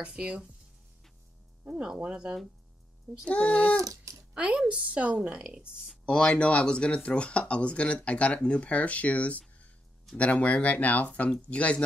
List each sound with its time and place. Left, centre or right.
0.0 s a woman's voice: centre
1.6 s a woman's voice: centre
3.3 s speech: centre
3.8 s a sound: right
4.3 s a woman's voice: centre
6.0 s speech: centre